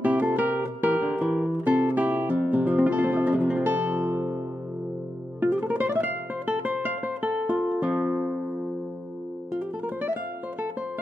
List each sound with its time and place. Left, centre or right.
0.0 s guitar: right
5.4 s music: right